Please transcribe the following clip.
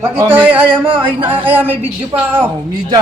Pag ito ay ayaw mo, ay nakakaya may video pa oh. Oh, media.